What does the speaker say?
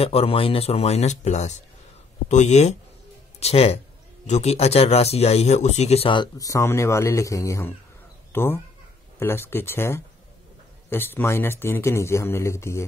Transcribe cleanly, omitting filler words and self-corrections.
और माइनस और minus plus, तो ये 6 जो कि अचर राशि आई है उसी के साथ सामने वाले लिखेंगे हम, तो प्लस के 6 इस माइनस 3 के नीचे हमने लिख दिए।